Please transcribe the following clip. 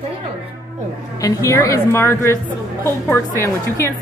And here is Margaret's pulled pork sandwich. You can't